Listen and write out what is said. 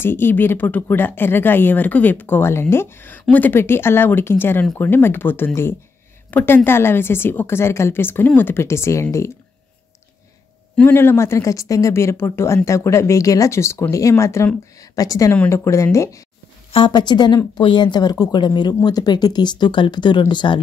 ఈ బీరపొట్టు కూడా ఎర్రగా అయ్యే వరకు వేపుకోవాలండి. మూత పెట్టి అలా ఉడికించారనుకోండి మగ్గిపోతుంది. పొట్టంతా అలా వేసేసి ఒక్కసారి కలిపేసుకుని మూత పెట్టేసేయండి. నూనెలో మాత్రం ఖచ్చితంగా బీరపొట్టు అంతా కూడా వేగేలా చూసుకోండి. ఏమాత్రం పచ్చిదనం ఉండకూడదండి. ఆ పచ్చిదనం పోయేంత వరకు కూడా మీరు మూత పెట్టి తీస్తూ కలుపుతూ 2 సార్లు.